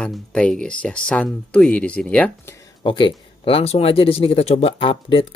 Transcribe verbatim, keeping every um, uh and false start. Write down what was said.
Santai guys ya, santuy di sini ya. Oke, langsung aja di sini kita coba update.